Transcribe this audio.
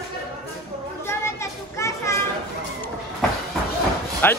Ya vete a tu casa. Ahí.